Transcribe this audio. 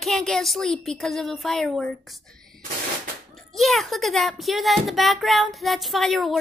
Can't get sleep because of the fireworks. Yeah, look at that. Hear that in the background? That's fireworks.